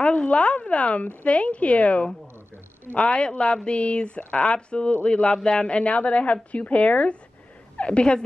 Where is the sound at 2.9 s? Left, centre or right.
Left.